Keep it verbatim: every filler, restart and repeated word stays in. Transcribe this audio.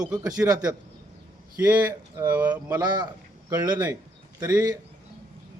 लोक कशी राहतात हे अ, मला कळलं नाही तरी.